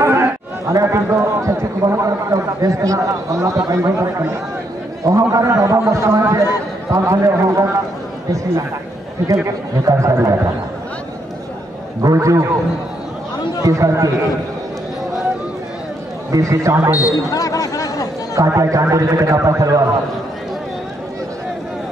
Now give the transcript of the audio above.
आले आतु दो छत्ती को बाहर बेस कना बांग्ला ते बाई बन कना अहंकार रावण नष्ट है तार জন্য অহংকার বেশি না, ঠিক আছে? একাল সারি কথা। Gaju special kick BC Chandil কাটিয়া চান্ডিল के नापा খেলোয়াড়।